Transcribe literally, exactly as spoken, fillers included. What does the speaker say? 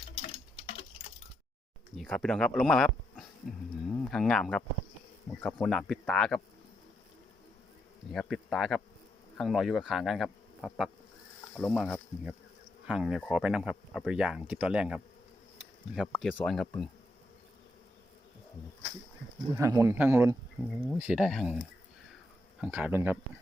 นี่ครับพี่น้องครับลงมาแล้วครับอื้อหือหางงามครับ หมดครับหัวหน้าปิดตาครับ นี่ครับปิดตาครับ หางหน่อยอยู่กับขางกันครับพับปัก เอาลงมาครับนี่ครับหางเนี่ยขอไปน้ำครับเอาไปย่างกินตอนแรกครับ นี่ครับเกสรครับปึง โอ้โห หางหนหางหนโอ้ยเสียดายหาง หางขาดลนครับ